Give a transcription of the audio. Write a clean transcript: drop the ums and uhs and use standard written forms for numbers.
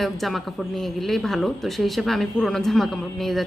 জামা কাপড় নিয়ে গেলেই ভালো। তো সেই হিসাবে আমি পুরোনো জামা কাপড় নিয়ে যাচ্ছি।